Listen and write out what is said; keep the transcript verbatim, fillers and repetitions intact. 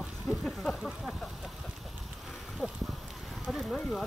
I didn't know you had.